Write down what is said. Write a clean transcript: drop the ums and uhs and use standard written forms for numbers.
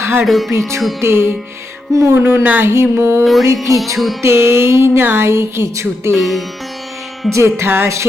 তাহার পিছুতে, মন নাহি মোর কিছুতেই নাই কিছুতে। যেথা।